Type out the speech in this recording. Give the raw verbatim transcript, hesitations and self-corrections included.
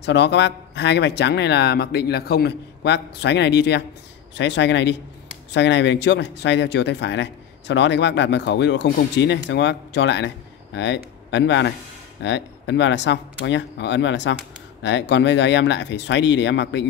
Sau đó các bác hai cái vạch trắng này là mặc định là không này, các bác xoáy cái này đi cho em, xoáy xoay cái này đi, xoay cái này về đằng trước này, xoay theo chiều tay phải này. Sau đó thì các bác đặt mật khẩu ví dụ không không chín này, xong các bác cho lại này. Đấy, ấn vào này. Đấy, ấn vào là xong các bác nhá. Đó, ấn vào là xong. Đấy, còn bây giờ em lại phải xoáy đi để em mặc định.